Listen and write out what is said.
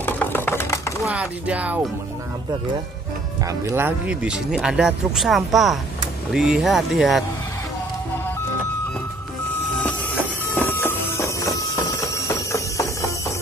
Wadidaw, menabrak ya. Ambil lagi, di sini ada truk sampah. Lihat, lihat.